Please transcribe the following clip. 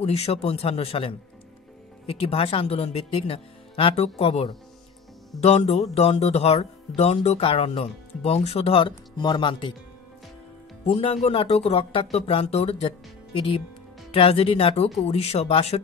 1955 সালে। একটি ভাষা আন্দোলন ভিত্তিক নাটক কবর। দণ্ড, দণ্ডধর, দণ্ডকারণ্য, বংশধর, মর্মান্তিক। পূর্ণাঙ্গ নাটক রক্তাক্ত প্রান্তর, এটি ট্র্যাজেডি নাটক 1962।